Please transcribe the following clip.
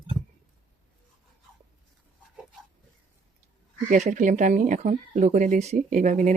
গ্যাসের ফ্লেমটা আমি এখন লো করে দিয়েছি। এইভাবে নেড়ে।